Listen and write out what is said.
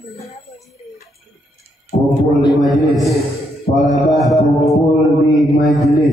Kumpul di majelis, thalabah kumpul di majelis.